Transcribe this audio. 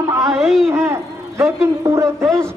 आए ही हैं, लेकिन पूरे देश।